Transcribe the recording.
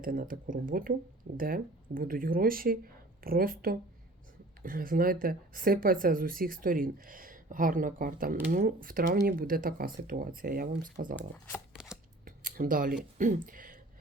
На таку роботу, де будуть гроші просто, знаєте, сипатися з усіх сторін. Гарна карта. Ну, в травні буде така ситуація, я вам сказала. Далі.